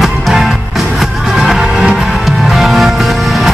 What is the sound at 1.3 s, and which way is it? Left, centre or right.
Music, centre.